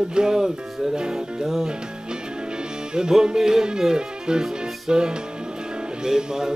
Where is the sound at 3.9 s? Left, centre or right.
Centre.